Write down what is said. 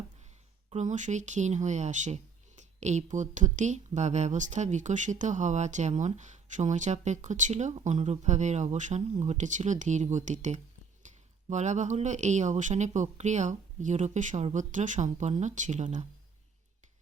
ক্রমশই ক্ষীণ হয়ে আসে। এই পদ্ধতি বা ব্যবস্থা বিকশিত হওয়া যেমন সময়সাপেক্ষ ছিল, অনুরূপভাবে এর অবসান ঘটেছিল ধীর গতিতে। বলা বাহুল্য, এই অবসানের প্রক্রিয়াও ইউরোপের সর্বত্র সম্পন্ন ছিল না।